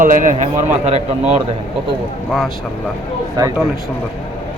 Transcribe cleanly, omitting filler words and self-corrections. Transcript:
লাইনের হ্যামার মাথার একটা নর দেখেন কত বড়। মাশাআল্লাহ, নরটা অনেক সুন্দর।